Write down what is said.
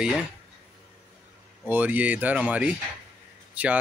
है। और ये इधर हमारी 4।